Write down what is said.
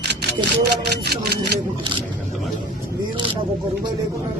ఎన్ని రోజులు అనుభవిస్తున్నాను మీరు లేకుంటే. మీరు నాకు ఒక్క రూపాయి లేకుండా.